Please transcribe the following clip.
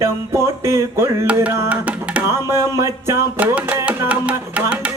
போட்டு கொள்ளுறான். நாம மச்சான் போல நாம வாழ்ந்து.